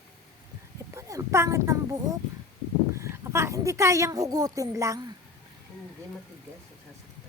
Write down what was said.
Eh, paano ang pangit ng buhok? Hindi kayang hugutin lang. Hindi matigas. Sasaktan.